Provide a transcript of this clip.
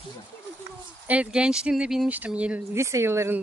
Evet, gençliğimde binmiştim lise yıllarında.